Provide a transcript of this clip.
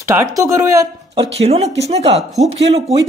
Start तो करो यार, और खेलो ना, किसने कहा, खूब खेलो, कोई।